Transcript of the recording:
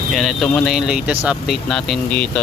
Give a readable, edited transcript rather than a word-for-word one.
Yan, ito muna yung latest update natin dito.